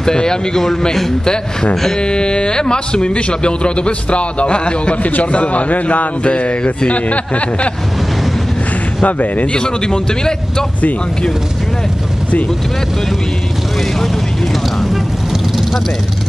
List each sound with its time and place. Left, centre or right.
0.0 s a man's voice: left
6.2 s speech: left
6.9 s a man's voice: left
9.0 s speech: left
9.5 s speech: left